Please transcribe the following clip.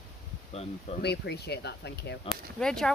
Then fair We appreciate that, thank you. Ridge, I